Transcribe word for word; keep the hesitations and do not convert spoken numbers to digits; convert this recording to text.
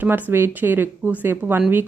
Customers wait చేయరు ఎక్కువసేపు, one week.